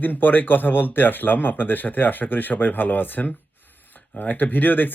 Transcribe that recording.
দিন পরে কথা বলতে আসলাম আপনাদের সাথে। আশা করি সবাই ভালো আছেন। একটা ভিডিও।